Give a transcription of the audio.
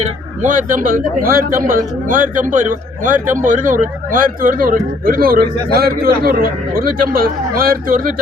3050, 3050, 3050 രൂപ, 3050, 100, 3100, 100, 3100 രൂപ, 150, 3100.